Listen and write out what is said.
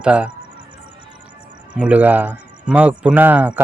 मुलगा. मग पुन्हा.